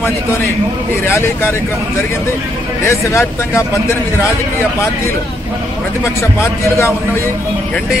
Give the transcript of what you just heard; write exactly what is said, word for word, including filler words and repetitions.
మందితోని ఈ ర్యాలీ కార్యక్రమం జరిగింది. దేశవ్యాప్తంగా పద్దెనిమిది రాజకీయ పార్టీలు ప్రతిపక్ష పార్టీలుగా ఉన్నవి. ఎన్డీఏ.